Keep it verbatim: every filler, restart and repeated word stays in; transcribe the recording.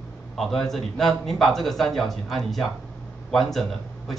好，都在这里。那您把这个三角形按一下，完整的会。